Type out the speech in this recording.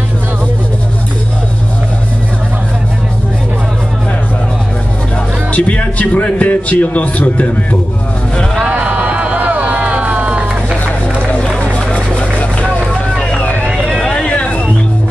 Ci piace prenderci il nostro tempo.